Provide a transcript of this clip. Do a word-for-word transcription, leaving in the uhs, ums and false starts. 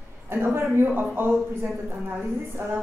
An overview of all presented analyses allows